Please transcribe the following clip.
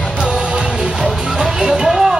我的朋友。